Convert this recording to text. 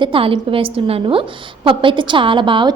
తాలింపు వేస్తున్నాను. పప్పు అయితే చాలా బాగా.